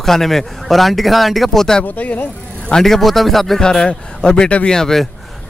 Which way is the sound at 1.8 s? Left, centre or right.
Left.